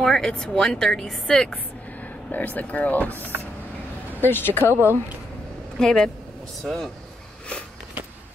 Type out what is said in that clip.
It's 1:36. There's the girls. There's Jacobo. Hey, babe. What's up?